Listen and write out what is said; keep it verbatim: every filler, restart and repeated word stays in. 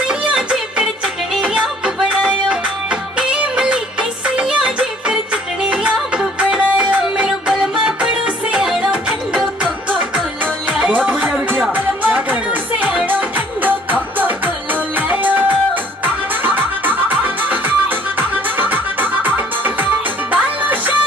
सैया जी फिर चटनी आप बनायो, इमली की सैया जी फिर चटनी आप बनायो। मेरो बलमा बड़ो सियाणो ठंडो कोको कोलो ल्यायो। बहुत बढ़िया बिटिया, क्या कहने। बड़ो सियाणो ठंडो कोको कोलो ल्यायो। बालूशाही।